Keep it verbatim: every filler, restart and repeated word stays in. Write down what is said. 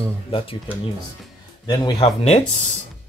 that you can use. Then we have nets.